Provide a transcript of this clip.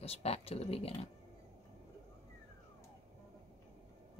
Us back to the beginning.